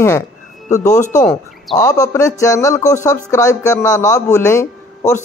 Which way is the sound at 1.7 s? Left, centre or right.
Centre.